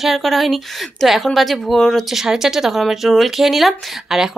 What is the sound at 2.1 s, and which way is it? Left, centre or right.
Speech, centre.